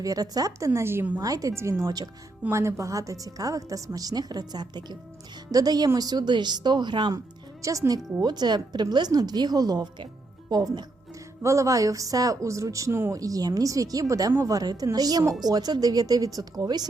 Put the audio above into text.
Рецепти, нажимайте дзвіночок. У мене багато цікавих та смачних рецептиків. Додаємо сюди ж 100 грам часнику, це приблизно 2 головки повних. Виливаю все у зручну ємність, в якій будемо варити наш соус. Оцет 9%